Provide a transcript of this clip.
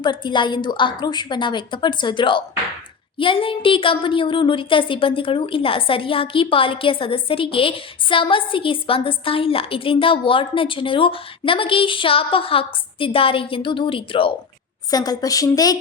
ಬರ್ತಿಲ್ಲ ಎಂದು ಆಕ್ರೋಶವನ್ನ ವ್ಯಕ್ತಪಡಿಸಿದ್ರು. ಎಲ್ಎನ್ಟಿ ಕಂಪನಿಯವರು ನುರಿತ ಸಿಬ್ಬಂದಿಗಳು ಇಲ್ಲ, ಸರಿಯಾಗಿ ಪಾಲಿಕೆಯ ಸದಸ್ಯರಿಗೆ ಸಮಸ್ಯೆಗೆ ಸ್ಪಂದಿಸ್ತಾ ಇಲ್ಲ. ಇದರಿಂದ ವಾರ್ಡ್ನ ಜನರು ನಮಗೆ ಶಾಪ ಹಾಕಿಸುತ್ತಿದ್ದಾರೆ ಎಂದು ದೂರಿದ್ರು. ಸಂಕಲ್ಪ ಶಿಂದೆ.